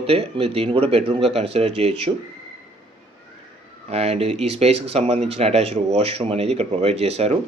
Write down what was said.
అయితే మీరు దీన్ని కూడా బెడ్రూమ్గా కన్సిడర్ చేయొచ్చు. అండ్ ఈ స్పేస్కి సంబంధించిన అటాచ్డ్ వాష్రూమ్ అనేది ఇక్కడ ప్రొవైడ్ చేశారు.